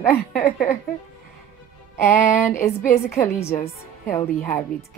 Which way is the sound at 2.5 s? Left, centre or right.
Centre.